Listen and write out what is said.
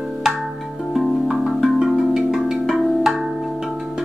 (no speech)